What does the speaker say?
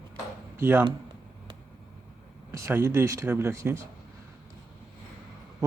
Bir yan sayıyı değiştirebilirsiniz.